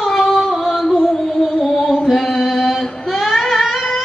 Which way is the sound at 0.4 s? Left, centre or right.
Centre.